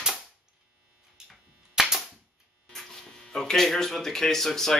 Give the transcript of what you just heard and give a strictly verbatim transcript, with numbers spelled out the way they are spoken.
Okay, here's what the case looks like.